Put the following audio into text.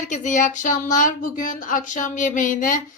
Herkese iyi akşamlar. Bugün akşam yemeğine